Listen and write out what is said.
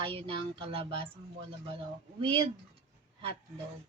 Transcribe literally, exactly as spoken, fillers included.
Tayo ng kalabasang bola-balo with hotdog.